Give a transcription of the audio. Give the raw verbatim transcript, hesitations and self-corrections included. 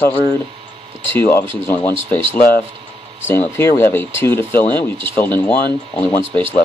Covered. The two, obviously there's only one space left. Same up here, we have a two to fill in. We just filled in one, only one space left.